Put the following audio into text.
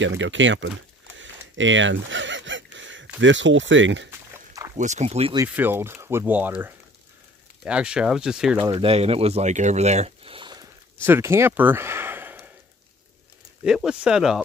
Gonna go camping, and this whole thing was completely filled with water. Actually, I was just here the other day and it was like over there. So the camper, it was set up.